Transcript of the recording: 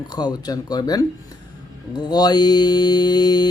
খ উচ্চারণ করবেন।